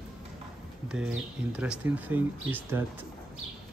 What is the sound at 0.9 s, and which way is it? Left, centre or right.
Speech, centre.